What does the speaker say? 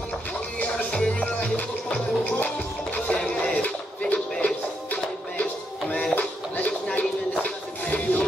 10 bands, 50 bands, 100 bands, man. Let's just not even discuss it, man.